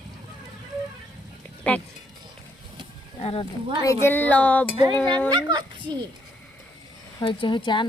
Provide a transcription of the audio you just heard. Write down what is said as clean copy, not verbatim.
এই যে লবণ। হয়েছে হয়েছে।